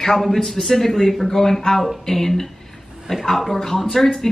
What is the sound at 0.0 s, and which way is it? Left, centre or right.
A man's voice, centre.